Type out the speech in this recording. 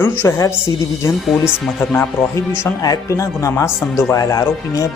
ભરૂચ શહેર C division police મથકના prohibition એક્ટના ગુનામાં સંડોવાયેલા આરોપીને.